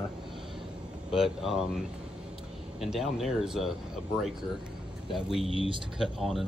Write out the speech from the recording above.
But and down there is a breaker that we use to cut on and